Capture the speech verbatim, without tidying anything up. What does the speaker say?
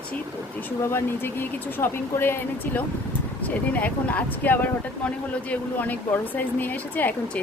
তো ত্রিশু বাবা নিজে গিয়ে কিছু শপিং করে এনেছিল সেদিন, এখন আজকে আবার হঠাৎ মনে হলো যে এগুলো অনেক বড় সাইজ নিয়ে এসেছে, এখন।